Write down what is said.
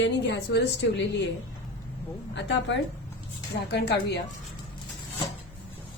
बिर्याणी गॅसवरच ठेवलेली आहे. आता आपण झाकण काढूया.